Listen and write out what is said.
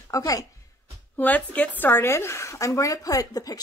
Okay, let's get started. I'm going to put the picture.